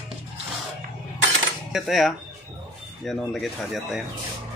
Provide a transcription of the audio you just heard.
Tariataia. Iano indake tariataia.